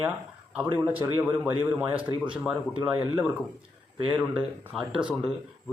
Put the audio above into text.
അവിടെയുള്ള ചെറിയവരും വലിയവരുമായ സ്ത്രീ പുരുഷന്മാരും കുട്ടികളായ എല്ലാവർക്കും പേരുണ്ട്, അഡ്രസ്സുണ്ട്.